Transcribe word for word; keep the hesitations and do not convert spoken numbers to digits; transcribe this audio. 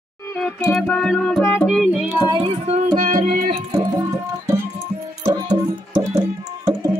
के बनू बैठी आई सुंदर।